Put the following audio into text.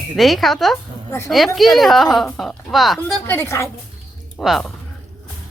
দেখি খাও তো। এ কি? বাহ, সুন্দর করে খাই। বাহ।